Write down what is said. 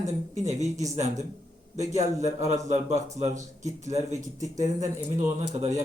Bir nevi gizlendim ve geldiler, aradılar, baktılar, gittiler ve gittiklerinden emin olana kadar.